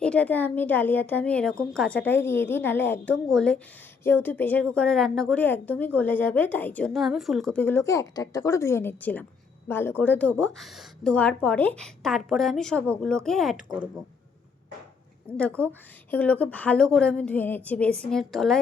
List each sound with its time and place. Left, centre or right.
0.0 s a woman's voice: centre
15.4 s a woman's voice: centre